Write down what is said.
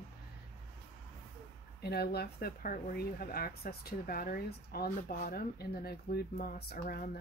And I left the part where you have access to the batteries on the bottom, and then I glued moss around